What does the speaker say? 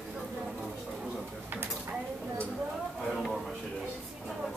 I don't know where my shit is.